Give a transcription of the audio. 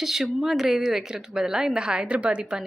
சும்மா கிரேவி வைக்கிறதுக்கு பதிலாக இந்த ஹைதராபாதி பன்னீர்.